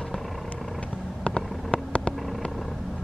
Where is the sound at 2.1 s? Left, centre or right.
Centre.